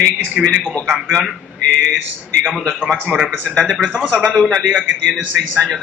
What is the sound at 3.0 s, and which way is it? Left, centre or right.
A man's voice, right.